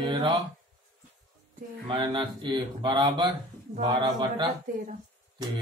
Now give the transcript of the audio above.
13 minus 1 बराबर 12/13।